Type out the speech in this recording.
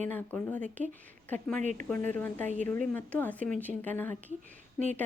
ಹಾಕ್ಕೊಂಡು ಅದಕ್ಕೆ ಕಟ್ ಮಾಡಿ ಇಟ್ಕೊಂಡಿರುವಂಥ ಈರುಳ್ಳಿ ಮತ್ತು ಹಸಿಮೆಣ್ಸಿನ್ಕಾಯನ್ನ ಹಾಕಿ ನೀಟಾಗಿ.